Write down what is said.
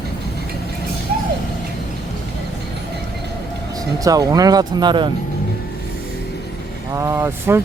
진짜 오늘 같은 날은 술.